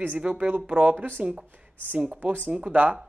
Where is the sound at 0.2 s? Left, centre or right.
Right.